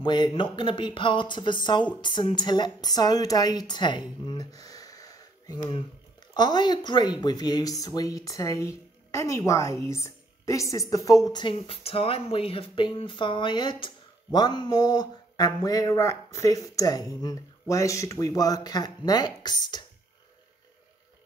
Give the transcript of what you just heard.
We're not going to be part of Assaults until episode 18. I agree with you, sweetie. Anyways, this is the 14th time we have been fired. One more and we're at 15. Where should we work at next?